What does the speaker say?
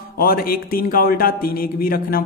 और 1 3 का उल्टा 3 1 भी रखना।